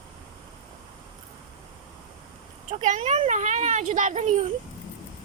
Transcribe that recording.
Çok yanıyorum da hala acılardan yiyorum.